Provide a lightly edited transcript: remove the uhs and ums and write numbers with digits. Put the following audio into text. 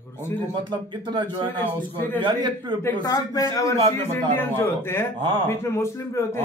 उनको मतलब इतना जो है ना उसको यार ये टिकटॉक पे ओवरसीज इंडियन जो होते हैं, बीच में मुस्लिम भी होते हैं।